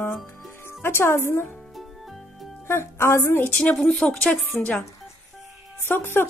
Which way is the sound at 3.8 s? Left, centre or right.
Centre.